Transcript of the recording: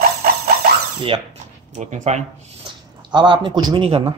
Yup, working fine. अब आपने कुछ भी नहीं करना।